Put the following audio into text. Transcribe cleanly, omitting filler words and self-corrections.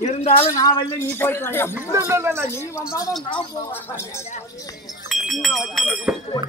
இருந்தாலும் நான் வரல, நீ போயிட்டு. இல்ல இல்ல இல்ல, நீ வந்தாலும் நான் போவேன்.